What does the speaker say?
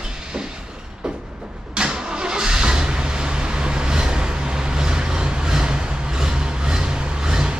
(no speech)